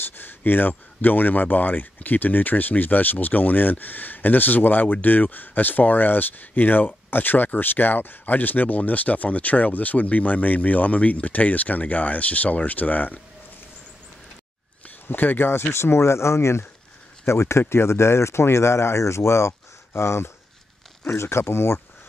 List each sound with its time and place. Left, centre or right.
0.0 s a sound: left
0.5 s speech: left
15.0 s speech: left